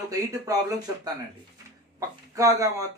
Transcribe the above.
ఒక 8 ప్రాబ్లమ్స్ చెప్తానండి పక్కాగా మాత్రం.